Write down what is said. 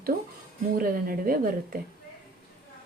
3ರ ನಡುವೆ ಬರುತ್ತೆ.